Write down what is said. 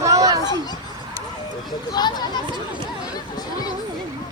Ahora sí.